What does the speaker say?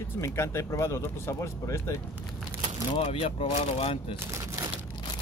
Me encanta, he probado los otros sabores, pero este no había probado antes.